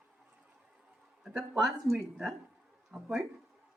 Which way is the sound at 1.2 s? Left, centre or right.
Centre.